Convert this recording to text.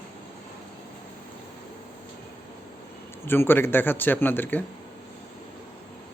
Zoom করে দেখাচ্ছি আপনাদেরকে।